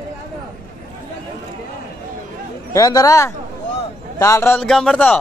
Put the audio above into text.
ఏందరా చాలా రోజులు కనబడతావు.